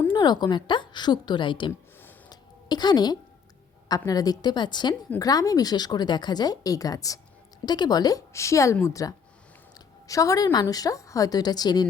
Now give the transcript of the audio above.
অন্যরকম একটা শুক্তোর আইটেম। এখানে আপনারা দেখতে পাচ্ছেন গ্রামে বিশেষ করে দেখা যায় এই গাছ, এটাকে বলে শিয়াল মুদ্রা। শহরের মানুষরা হয়তো এটা চেনেন।